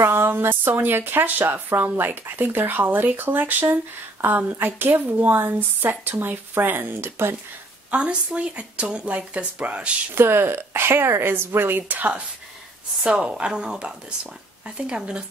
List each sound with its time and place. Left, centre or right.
0.0 s speech: right
7.9 s speech: centre
10.1 s speech: right
13.0 s a woman's voice: centre